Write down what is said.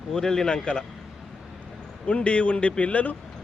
ఊరెళ్ళినంకల. ఉండి ఉండి పిల్లలు.